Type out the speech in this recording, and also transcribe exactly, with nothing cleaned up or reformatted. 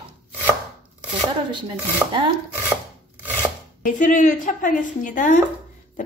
썰어주시면 됩니다. 배슬을 찹하겠습니다.